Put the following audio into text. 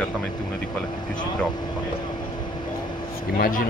Certamente una di quelle che più ci preoccupa. Immagino.